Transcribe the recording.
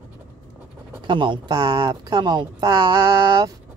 Come on, 5. Come on, 5.